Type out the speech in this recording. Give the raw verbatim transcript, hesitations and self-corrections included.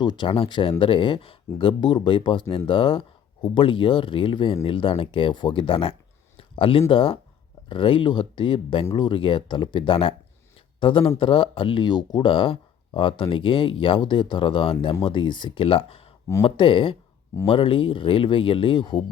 ಚಾಣಾಕ್ಷ ಎಂದರೆ ಗಬ್ಬೂರ್ ಬೈಪಾಸ್ನಿಂದ ಹುಬ್ಬಳ್ಳಿಯ ರೈಲ್ವೆ ನಿಲ್ದಾಣಕ್ಕೆ ಹೋಗಿದ್ದಾನೆ. ಅಲ್ಲಿಂದ ರೈಲು ಹತ್ತಿ ಬೆಂಗಳೂರಿಗೆ ತಲುಪಿದ್ದಾನೆ. ತದನಂತರ ಅಲ್ಲಿಯೂ ಕೂಡ ಆತನಿಗೆ ಯಾವುದೇ ಥರದ ನೆಮ್ಮದಿ ಸಿಕ್ಕಿಲ್ಲ. ಮತ್ತೆ ಮರಳಿ ರೈಲ್ವೆಯಲ್ಲಿ ಹುಬ್ಬ.